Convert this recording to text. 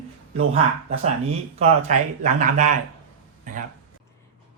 โลหะลักษณะนี้ก็ใช้ล้างน้ำได้ นะครับ